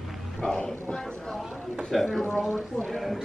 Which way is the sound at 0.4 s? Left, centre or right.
Centre.